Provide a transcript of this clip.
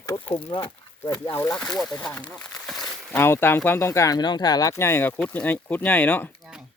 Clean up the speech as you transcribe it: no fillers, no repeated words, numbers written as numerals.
ຂຸດຂຸມເນາະ ເພື່ອຊິເອົາຫຼັກຮົ້ວໄປຝັງເນາະ. ເອົາตามความต้องการพี่น้อง ถ้าหลักใหญ่ก็ขุดใหญ่ ขุดใหญ่เนาะ ใหญ่